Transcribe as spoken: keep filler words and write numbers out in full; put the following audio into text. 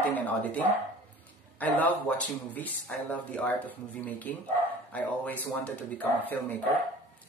And auditing. I love watching movies. I love the art of movie making. I always wanted to become a filmmaker.